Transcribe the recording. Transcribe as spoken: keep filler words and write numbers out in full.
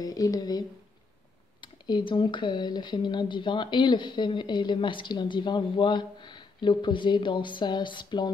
élevé. Et donc euh, le féminin divin et le, fém- et le masculin divin voient l'opposé dans sa splendeur.